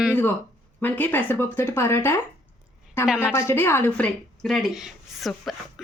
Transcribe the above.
ఇదిగో మనకి పెసరపప్పుతోటి పరోటా, టమాటా పచ్చడి, ఆలూ fry ready. Super.